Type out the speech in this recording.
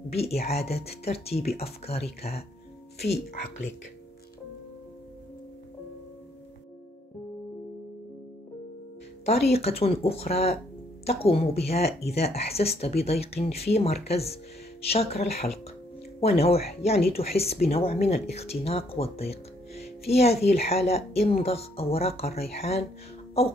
بإعادة ترتيب أفكارك في عقلك. طريقة أخرى تقوم بها إذا أحسست بضيق في مركز شاكرا الحلق ونوع، يعني تحس بنوع من الاختناق والضيق، في هذه الحالة امضغ أوراق الريحان أو